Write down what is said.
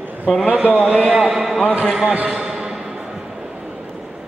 Fernando Gadea, Ángel Maggi.